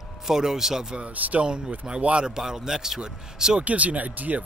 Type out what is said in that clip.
Photos of a stone with my water bottle next to it, so it gives you an idea of